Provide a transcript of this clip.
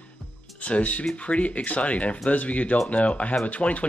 So it should be pretty exciting. And for those of you who don't know, I have a 2020